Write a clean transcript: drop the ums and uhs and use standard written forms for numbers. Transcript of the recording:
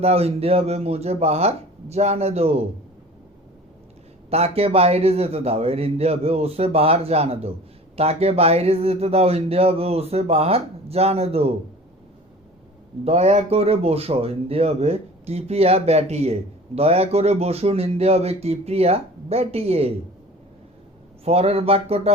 দাও, হিন্দি হবে मुझे बाहर जाने दो। তাকে বাইরে যেতে দাও, এর হিন্দি হবে उसे बाहर जाने दो। তাকে বাইরে যেতে দাও, হিন্দি হবে उसे बाहर जाने दो। দয়া করে বসো, হিন্দি হবে कृपया बैठिए। দয়া করে বসুন, হিন্দি হবে कृपया बैठिए। পরের বাক্যটা।